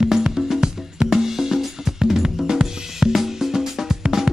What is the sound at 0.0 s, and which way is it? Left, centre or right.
Music, centre.